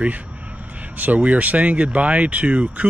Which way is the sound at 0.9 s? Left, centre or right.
Right.